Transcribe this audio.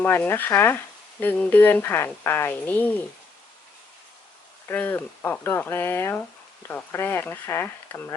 วันนะคะ1 เดือนผ่านไปนี่ เริ่มออกดอกแล้ว ดอกแรกนะคะกำ